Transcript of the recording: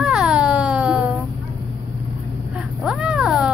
Wow! Wow!